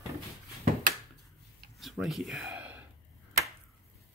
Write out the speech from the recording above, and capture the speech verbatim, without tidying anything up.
It's right here.